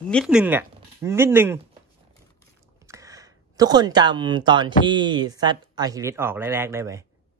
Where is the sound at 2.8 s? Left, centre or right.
Centre.